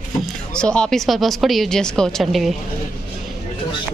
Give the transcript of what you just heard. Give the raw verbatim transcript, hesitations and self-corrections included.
So office purpose కూడా use చేసుకోవచ్చు అండి ఇవి.